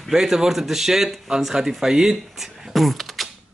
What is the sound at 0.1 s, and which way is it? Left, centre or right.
Speech, centre.